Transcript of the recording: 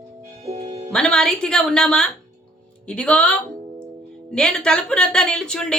మనం ఆ రీతిగా ఉన్నామా? ఇదిగో నేను తలుపునొద్ద నిలుచుండి.